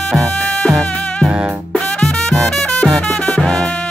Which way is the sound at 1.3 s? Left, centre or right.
Centre.